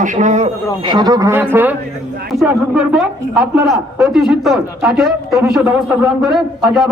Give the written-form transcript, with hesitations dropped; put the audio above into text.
সুযোগ রয়েছে। আসন করবো, আপনারা অতি সত্বর তাকে এই বিষয়ে ব্যবস্থা গ্রহণ করে তাকে।